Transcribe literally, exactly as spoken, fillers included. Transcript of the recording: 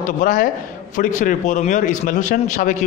বক্তব্য রাখে ফটিকছড়ির পৌর মেয়র ইসমাইল হোসেন, সাবেক।